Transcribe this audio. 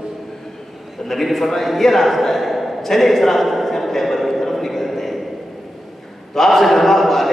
तो नबी ने फरमाया ये रास्ता है, चले इस रास्ते से हम खैबर की तरफ निकलते हैं। तो आप सल्लल्लाहु।